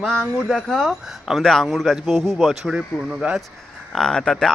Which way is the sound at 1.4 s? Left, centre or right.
Centre.